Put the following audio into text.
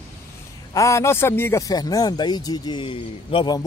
A nossa amiga Fernanda aí de Novo Hamburgo.